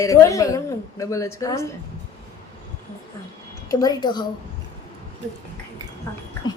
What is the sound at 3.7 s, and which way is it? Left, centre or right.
Speech, centre.